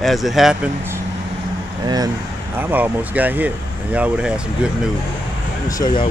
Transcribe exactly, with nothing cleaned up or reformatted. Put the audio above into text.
As it happens, and I've almost got hit, and y'all would have had some good news. Let me show y'all.